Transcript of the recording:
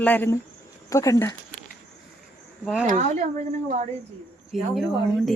ഉള്ളായിരുന്നു. ഇപ്പൊ കണ്ട, വാ. രാവിലെ ആകുമ്പോഴത്തേനും വാടുകയും ചെയ്തു. വിരിഞ്ഞോണ്ടി.